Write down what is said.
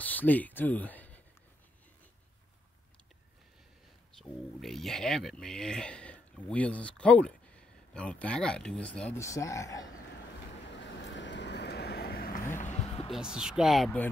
Slick too. So there you have it, man. The wheels is coated. The only thing I gotta do is the other side. All right. Hit that subscribe button.